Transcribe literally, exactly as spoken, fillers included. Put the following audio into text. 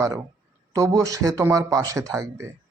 পারো, তবুও সে তোমার পাশে থাকবে।